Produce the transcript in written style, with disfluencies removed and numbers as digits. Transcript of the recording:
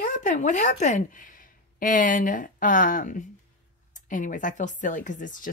Happened? What happened? And anyways, I feel silly because it's just